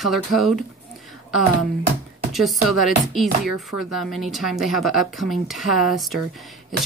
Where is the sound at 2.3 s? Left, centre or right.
Centre.